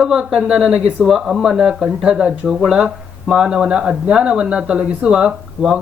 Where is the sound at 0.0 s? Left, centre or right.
Centre.